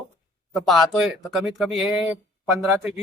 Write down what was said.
तर पाहतोय तर कमीत कमी हे 15 ते 20.